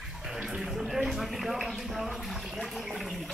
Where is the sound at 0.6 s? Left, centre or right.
Centre.